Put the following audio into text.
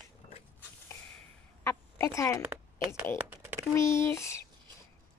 At bedtime is a breeze.